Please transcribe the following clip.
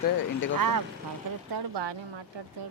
ఇంటికి వస్తే? పలకరిస్తాడు, బాగానే మాట్లాడతాడు.